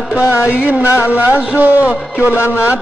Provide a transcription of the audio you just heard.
Πάει να αλλάζω κι όλα να